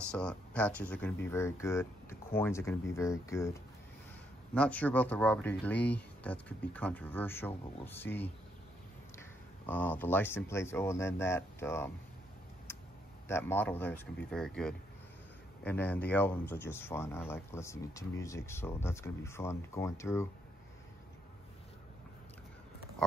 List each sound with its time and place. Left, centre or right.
0.1 s speech: centre
4.6 s speech: centre
9.7 s speech: centre
12.7 s a sound: centre
13.3 s speech: centre